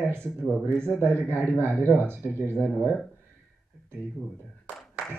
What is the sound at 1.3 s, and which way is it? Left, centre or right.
Speech, left.